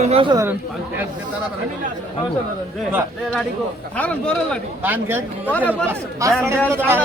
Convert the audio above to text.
সমস্যা ধরেন।